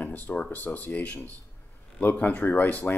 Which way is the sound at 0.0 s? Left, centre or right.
Left.